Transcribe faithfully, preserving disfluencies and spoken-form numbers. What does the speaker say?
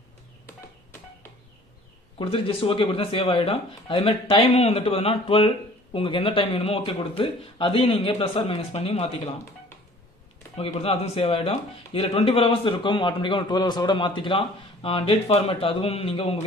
கொடுத்துட்டு just okay கொடுத்தா save ஆகிடும். அதே மாதிரி டைமும் வந்துட்டு பார்த்தீங்கன்னா டுவெல் உங்களுக்கு எந்த டைம் வேணுமோ ஓகே கொடுத்து அதையும் நீங்கள் plus R minus பண்ணி மாற்றிக்கலாம். ஓகே கொடுத்தா அதுவும் சேவ் ஆகிடும். இதில் twenty four hours இருக்கும், ஆட்டோமேட்டிக்காக டுவெல் ஹவர்ஸோட மாற்றிக்கலாம். டேட் ஃபார்மேட் அதுவும் நீங்கள் உங்கள்